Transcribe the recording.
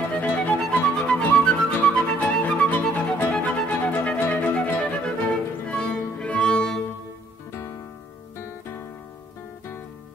(no speech)